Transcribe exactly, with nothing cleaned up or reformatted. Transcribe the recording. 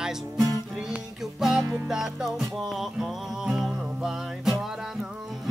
Mais um drink, o papo tá tão bom. Não vai embora não.